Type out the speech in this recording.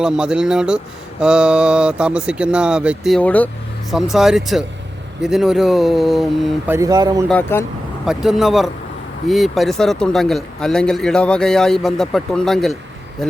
മതിലിനോട് താമസിക്കുന്ന വ്യക്തിയോട് സംസാരിച്ച് ഇതിനൊരു പരിഹാരമുണ്ടാക്കാൻ പറ്റുന്നവർ ഈ പരിസരത്തുണ്ടെങ്കിൽ അല്ലെങ്കിൽ ഇടവകയായി ബന്ധപ്പെട്ടുണ്ടെങ്കിൽ.